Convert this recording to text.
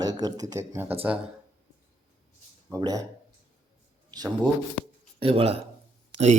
करते एकमेकाचा. बाबड्या, शंभू, ए बाळा, ऐ.